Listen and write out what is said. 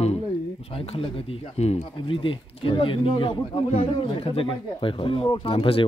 ꯁꯨꯃꯥꯏꯅ ꯈꯜꯂꯒꯗꯤ every day can be a new year. ꯁꯨꯃꯥꯏꯅ ꯈꯟꯖꯒꯦ꯫ ꯍꯣꯏ, ꯍꯣꯏ꯫ ꯌꯥꯝ ꯐꯖꯩ꯫